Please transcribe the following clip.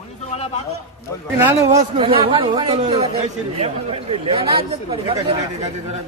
નાનું વાસનું છે, હું તો હોટલ 80 રૂપિયા. 81, 81, 81.